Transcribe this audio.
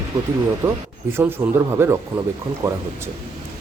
প্রতিনিয়ত ভীষণ সুন্দরভাবে রক্ষণাবেক্ষণ করা হচ্ছে।